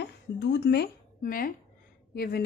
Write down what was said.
दूध में मैं ये।